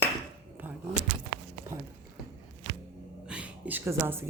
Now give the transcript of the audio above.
Pardon. Pardon. İş kazası.